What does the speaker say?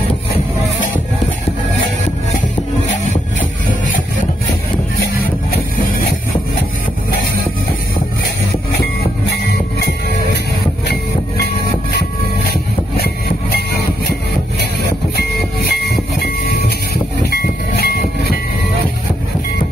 (no speech)